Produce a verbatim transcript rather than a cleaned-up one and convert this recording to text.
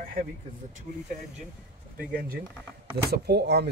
Heavy because it's a two liter engine, it's a big engine. The support arm is